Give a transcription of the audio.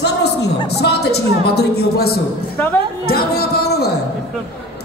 Slavnostního, svátečního maturitního plesu. Dámy a pánové.